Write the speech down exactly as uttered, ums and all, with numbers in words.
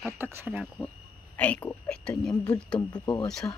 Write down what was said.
까딱 서라고 아이고 했더니 물이 또 무거워서.